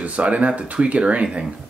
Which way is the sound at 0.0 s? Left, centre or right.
Right.